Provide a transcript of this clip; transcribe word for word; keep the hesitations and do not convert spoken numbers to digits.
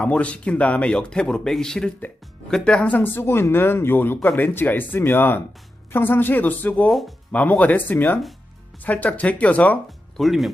마모를 시킨 다음에 역탭으로 빼기 싫을 때, 그때 항상 쓰고 있는 요 육각 렌치가 있으면 평상시에도 쓰고 마모가 됐으면 살짝 제껴서 돌리면.